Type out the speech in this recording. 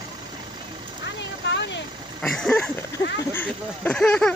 อันนี้กระเป๋านี่